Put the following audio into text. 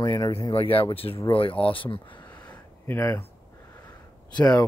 And everything like that, which is really awesome, you know. So.